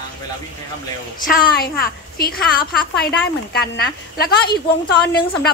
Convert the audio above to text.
เวลาวิ่งใช้ความเร็ว ใช่ค่ะ สีขาวพักไฟได้เหมือนกันนะ แล้วก็อีกวงจรหนึ่งสำหรับ